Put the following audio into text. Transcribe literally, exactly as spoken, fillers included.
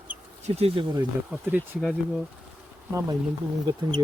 실질적으로 이제 엎드려 치가지고 남아있는 부분 같은 경우.